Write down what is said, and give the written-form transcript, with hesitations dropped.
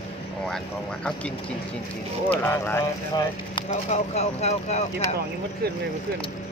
ของหวาน ของหวาน เอากิน กิน กิน กิน โอ้ หลากหลาย เข้า เข้า เข้า เข้า เข้า เจ็บท้องอยู่เมื่อคืนเว้ย เมื่อคืน